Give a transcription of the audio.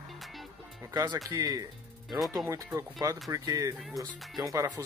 No caso aqui, eu não estou muito preocupado porque eu tenho um parafuso.